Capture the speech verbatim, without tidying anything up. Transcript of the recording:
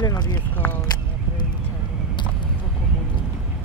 Non riesco a aprire l'uccello, è troppo buio.